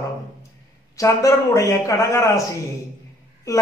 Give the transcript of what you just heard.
சந்திரனுடைய கடகராசி.